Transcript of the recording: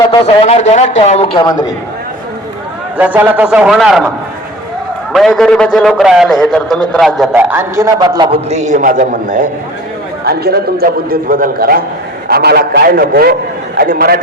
तसं होणार, ध्यानात ठेवा मुख्यमंत्री, जशाला तसं होणार. मग मग हे गरीबाचे लोक राहिले तर तुम्ही त्रास देताय. आणखीन बदला बुद्धी, हे माझं म्हणणं आहे. आणखीन तुमच्या बुद्धीत बदल करा. आम्हाला काय नको आणि मराठी.